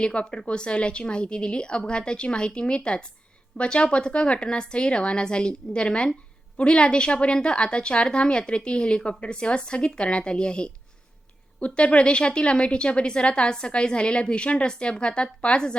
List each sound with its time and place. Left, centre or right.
0.0 s a woman's voice: left